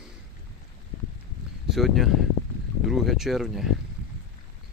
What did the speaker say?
Сьогодні 2 червня.